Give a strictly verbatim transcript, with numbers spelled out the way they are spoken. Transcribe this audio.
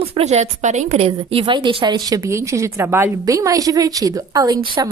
Projetos para a empresa e vai deixar este ambiente de trabalho bem mais divertido, além de chamar